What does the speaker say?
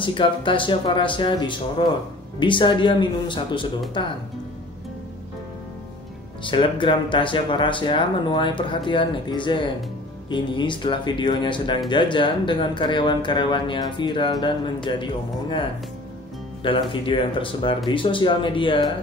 Sikap Tasya Farasya disorot, bisa dia minum satu sedotan. Selebgram Tasya Farasya menuai perhatian netizen. Ini setelah videonya sedang jajan dengan karyawan-karyawannya viral dan menjadi omongan. Dalam video yang tersebar di sosial media,